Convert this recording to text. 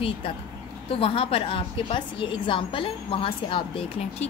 तक। तो वहाँ पर आपके पास ये एग्जाम्पल है, वहाँ से आप देख लें, ठीक।